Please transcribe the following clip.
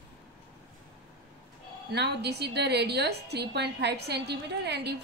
Now this is the radius 3.5 centimeter, and if